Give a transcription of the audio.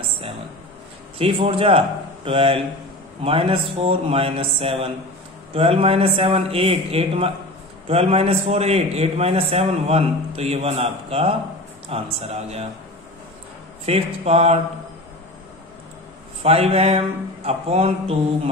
7, 3 4 जा 12 minus 4 minus 7, 12 minus 7 8, 8 12 minus 4 8, 8 minus 7 1, तो ये 1 आपका आंसर आ गया। Fifth part, 5m upon 2।